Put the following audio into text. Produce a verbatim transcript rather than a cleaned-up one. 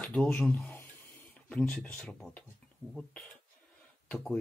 Должен, в принципе, срабатывать. Вот такой.